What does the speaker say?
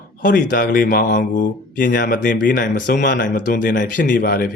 ဟောဒီသားကလေးမောင်အောင်ကိုပညာမသင်ပေးနိုင်မဆုံးမနိုင်မသွန်သင်နိုင်ဖြစ်နေပါတယ်။